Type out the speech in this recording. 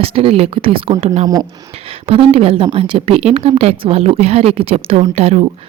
కస్టడీలోకి తీసుకుంటున్నాము, పదండి వెళ్దాం అని చెప్పి ఇన్కమ్ ట్యాక్స్ వాళ్ళు విహారికి చెప్తూ ఉంటారు.